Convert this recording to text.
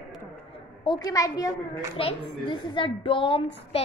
Okay, my dear friends, this is a Doms.